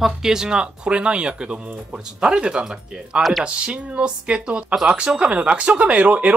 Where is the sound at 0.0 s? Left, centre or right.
Centre.